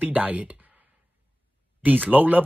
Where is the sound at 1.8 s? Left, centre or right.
Right.